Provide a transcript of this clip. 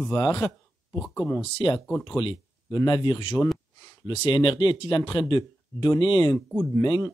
Boulevard pour commencer à contrôler le navire jaune. Le CNRD est-il en train de donner un coup de main?